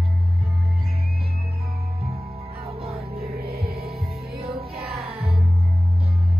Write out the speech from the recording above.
I wonder if you can.